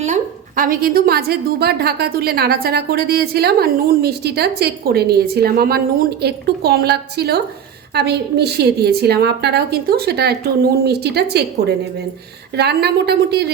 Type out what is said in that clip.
আমি কিন্তু মাঝে দুবার ঢাকা তুলে নাড়াচাড়া করে দিয়েছিলাম আর নুন মিষ্টিটা চেক করে নিয়েছিলাম। আমার নুন একটু কম লাগছিল, আমি মিশিয়ে দিয়েছিলাম। আপনারাও কিন্তু সেটা একটু নুন মিষ্টিটা চেক করে নেবেন। রান্না মোটামুটি।